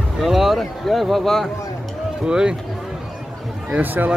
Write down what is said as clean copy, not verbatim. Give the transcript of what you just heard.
Oi, Laura. E aí, Vavá? Oi. Essa é a